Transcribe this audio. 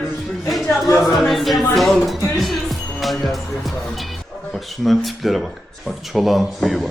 Önce Allah'a sonra size emanet. Sağ olun. Görüşürüz. Kolay gelsin. Sağ olun. Bak şunların tiplere bak. Bak çolağın huyu bak.